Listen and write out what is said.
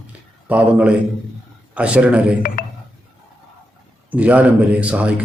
പാവങ്ങളെ, അശരണരെ, നിരാലംബരെ സഹായിക്കുക.